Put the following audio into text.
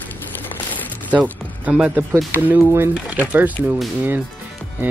So I'm about to put the new one, the first new one in.